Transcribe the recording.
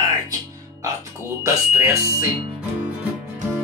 Откуда стрессы?